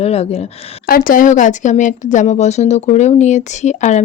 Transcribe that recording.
লাগে না। আর যাই হোক, আজকে আমি একটা জামা পছন্দ করেও নিয়েছি। আর।